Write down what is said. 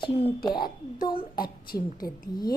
চিমটে, একদম এক চিমটে দিয়ে।